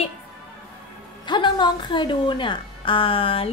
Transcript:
ถ้าน้องๆเคยดูเนี่ย